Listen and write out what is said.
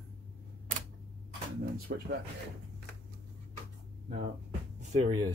And then switch back. Now, the theory is